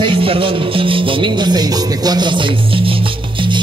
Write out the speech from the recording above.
6, perdón. Domingo 6, de 4 a 6.